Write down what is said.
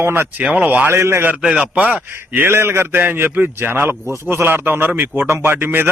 ఉన్న చీమలు వాళ్ళనే కడతాయి తప్ప ఏళ్ళేళ్ళు కడతాయని చెప్పి జనాలు గుసగుసలాడుతూ ఉన్నారు మీ కూటమి పార్టీ మీద.